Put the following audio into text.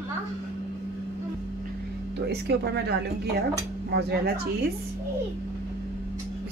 तो इसके ऊपर मैं डालूंगी अब मोज़रेला चीज़।